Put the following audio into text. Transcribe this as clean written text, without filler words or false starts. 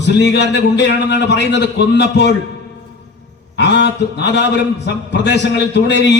മുസ്ലിം ലീഗുകാരന്റെ ഗുണ്ടയാണെന്നാണ് പറയുന്നത്. കൊന്നപ്പോൾ ആ നാദാപുരം പ്രദേശങ്ങളിൽ തൂണേരി.